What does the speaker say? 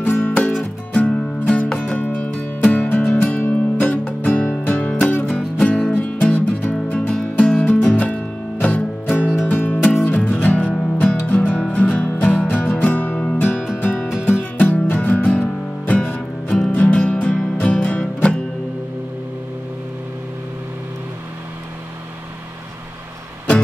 (no speech)